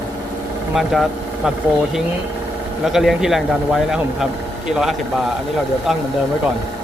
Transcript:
มันจะตัด flow ทิ้ง แล้วก็เลี้ยงที่แรงดันไว้นะครับผมครับที่ 150 บาร์ อันนี้เราเดี๋ยวตั้งเหมือนเดิมไว้ก่อน